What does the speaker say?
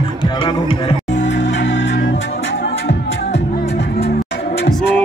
So.